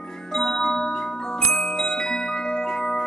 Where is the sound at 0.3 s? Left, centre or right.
Centre.